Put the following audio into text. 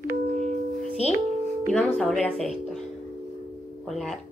Así, y vamos a volver a hacer esto. Con la